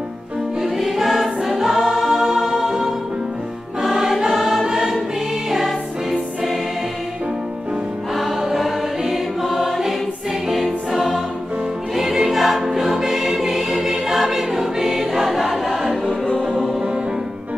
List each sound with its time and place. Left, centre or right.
0.6 s music: centre
2.2 s music: centre
4.3 s choir: centre
8.4 s choir: centre
10.5 s music: centre
12.0 s choir: centre
16.1 s music: left